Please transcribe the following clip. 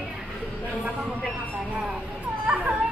Hotel Ambara.